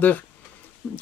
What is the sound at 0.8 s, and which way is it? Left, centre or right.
Speech, centre.